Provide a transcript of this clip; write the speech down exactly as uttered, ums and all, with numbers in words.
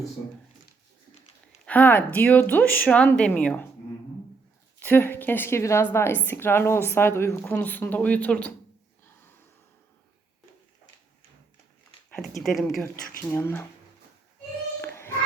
Ha diyordu, şu an demiyor. Tüh, keşke biraz daha istikrarlı olsaydı uyku konusunda, uyuturdum. Hadi gidelim Göktürk'ün yanına.